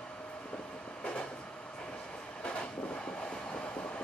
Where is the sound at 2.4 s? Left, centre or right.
Left.